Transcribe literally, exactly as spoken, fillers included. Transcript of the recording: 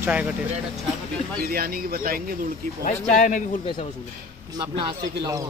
चाय का टेस्ट। बिरयानी की बताएंगे रुड़की भाई, चाय में भी फुल पैसा वसूल है। मैं अपने हाथ से खिलाऊंगा।